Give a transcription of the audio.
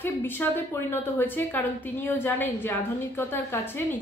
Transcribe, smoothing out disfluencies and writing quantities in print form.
বিষাদে পরিণত হয়েছে, কারণ তিনিও জানেন যে আধুনিকতার কাছে।